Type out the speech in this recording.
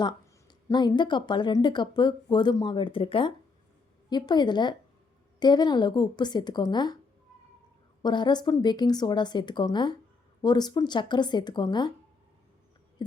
நான் இந்த கப்பால் 2 கப்பு கோதுமை மாவு எடுத்திருக்கேன். இப்போ இதில் தேவையான அளவுக்கு உப்பு சேர்த்துக்கோங்க. ஒரு அரை spoon baking soda சேர்த்துக்கோங்க. ஒரு ஸ்பூன் சர்க்கரை சேர்த்துக்கோங்க.